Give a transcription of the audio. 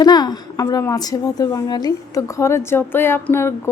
না, আমরা মাছে ভাতে বাঙালি, তো ঘরে যতই আপনার।